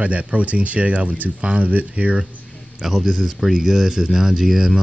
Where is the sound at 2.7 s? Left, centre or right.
Centre.